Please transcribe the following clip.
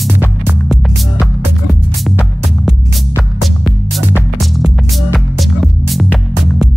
(no speech)